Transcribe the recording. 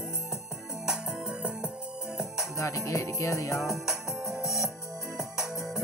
We got to get it together, y'all.